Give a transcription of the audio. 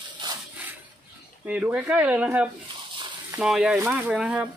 นี่ดูใกล้ๆเลยนะครับ หน่อใหญ่มากเลยนะครับ